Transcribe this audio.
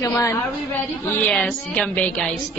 Come on. Are we ready for Yes, gambe, guys.